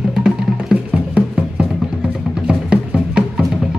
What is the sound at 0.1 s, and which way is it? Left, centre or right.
Music, centre.